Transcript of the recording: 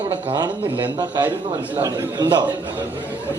ഇവിടെ കാണുന്നില്ല, എന്താ കാര്യം എന്ന് മനസ്സിലാവുന്നില്ല. ഉണ്ടോ?